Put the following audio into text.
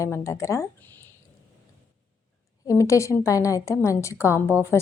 మన దగ్గర. ఇమిటేషన్ పైన అయితే మంచి కాంబో ఆఫర్స్.